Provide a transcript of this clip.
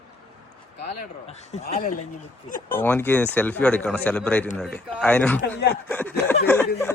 ഓനിക്ക് സെൽഫി എടുക്കണം സെലിബ്രേറ്റിന് വേണ്ടി. അതിന്.